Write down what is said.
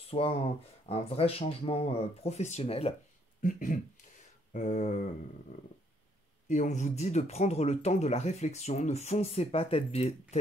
Soit un vrai changement professionnel. Et on vous dit de prendre le temps de la réflexion, ne foncez pas tête